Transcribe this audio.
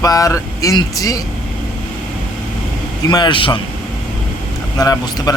পার ইঞ্চি immersion. আপনারা বুঝতে পারেন।